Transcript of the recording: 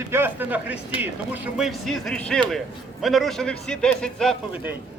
Розіп'ясти на хресті, тому що ми всі згрішили. Ми нарушили всі 10 заповідей.